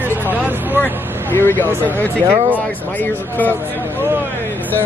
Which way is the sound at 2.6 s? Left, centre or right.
Left.